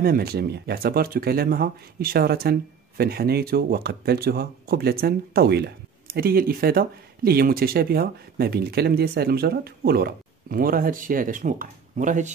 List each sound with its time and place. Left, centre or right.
0.0 s speech: right